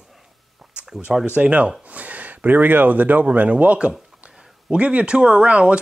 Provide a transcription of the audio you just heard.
It was hard to say no. But here we go, the Dobermann, and welcome. We'll give you a tour around once